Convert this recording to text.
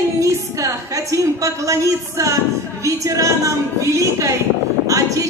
Низко хотим поклониться ветеранам Великой Отечественной.